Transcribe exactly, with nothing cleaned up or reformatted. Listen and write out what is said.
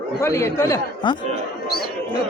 ఆ?